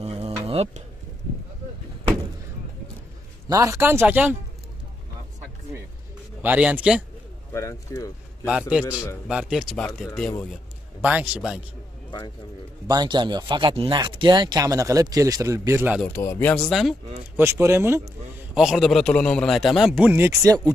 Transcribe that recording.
Hop. Narxi qancha, akam? Narxi 8000. Variantga? Variantga yo'q. Barterchi, barterchi, barter, Devoga. Bankchi, bank. Bank ham yo'q. Bank ham yo'q. Faqat naqdga kamini qilib kelishtirilib beriladi, o'rtoqlar. Bu ham sizdanmi? Qo'shib ko'raymi buni? Oxirida birato'la nomerini aytaman. Bu Nexia.